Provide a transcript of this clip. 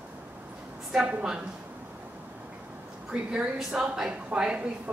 Step 1, prepare yourself by quietly